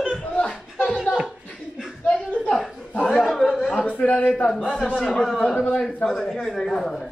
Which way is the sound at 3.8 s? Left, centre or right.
Left.